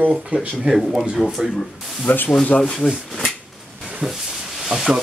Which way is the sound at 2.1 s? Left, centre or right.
Left.